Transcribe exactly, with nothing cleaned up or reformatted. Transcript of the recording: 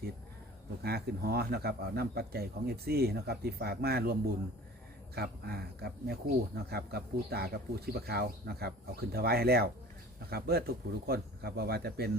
ศิษย์ลูกหาขึ้นหอนะครับเอาน้ำปัจจัยของ FC นะครับที่ฝากมารวมบุญ ครับอ่ากับแม่คู่นะครับกับปูตากับปูชีพขาวนะครับเอาขึ้นถวายให้แล้วนะครับเบิดทุกผู้ทุกคนนะครับว่าว่าจะเป็น